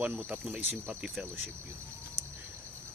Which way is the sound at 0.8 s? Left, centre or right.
Centre.